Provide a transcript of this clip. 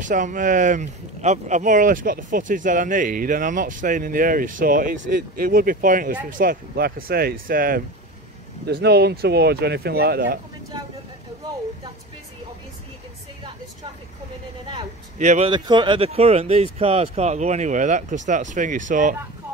I've more or less got the footage that I need, and I'm not staying in the area, so it would be pointless. Because like I say, it's there's no untowards or anything like that. Coming down a road that's busy, obviously you can see that there's traffic coming in and out. Yeah, but at the current, these cars can't go anywhere. That because that's thingy. So.